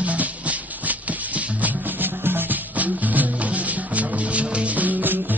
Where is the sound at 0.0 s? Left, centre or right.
Right.